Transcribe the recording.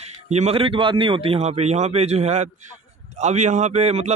ये मगरिब के बाद नहीं होती यहाँ पे। यहाँ पे जो है अब यहाँ पे मतलब।